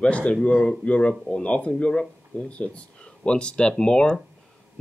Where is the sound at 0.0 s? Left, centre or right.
Left.